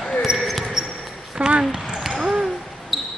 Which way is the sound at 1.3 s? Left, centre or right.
Right.